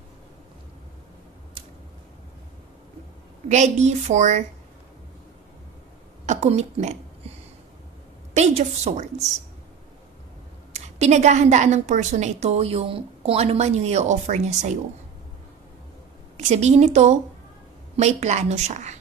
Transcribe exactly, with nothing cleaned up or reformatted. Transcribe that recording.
Ready for a commitment. Page of Swords. Pinaghahandaan ng person na ito yung kung ano man yung i-offer niya sa'yo. Ibig sabihin nito, may plano siya.